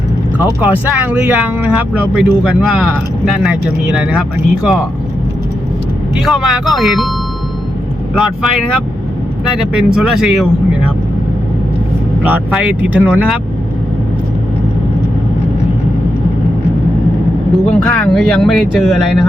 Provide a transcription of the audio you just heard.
เขาก่อสร้างหรือยังนะครับ เราไปดูกันว่าด้านในจะมีอะไรนะครับ อันนี้ก็ ที่เข้ามาก็เห็น หลอดไฟนะครับ น่าจะเป็นโซลาร์เซลล์เนี่ยนะครับ หลอดไฟติดถนนนะครับ ดูข้างๆก็ยังไม่ได้เจออะไรนะครับ